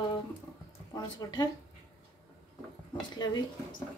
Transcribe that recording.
ପଣସ କଠା ମସଲା ବି।